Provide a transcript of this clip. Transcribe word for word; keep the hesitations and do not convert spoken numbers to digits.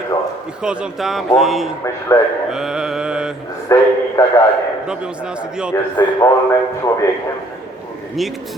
I chodzą tam i Myślenie. e, Zdejmij kaganie. robią z nas idiotów. Jesteś wolnym człowiekiem. Nikt.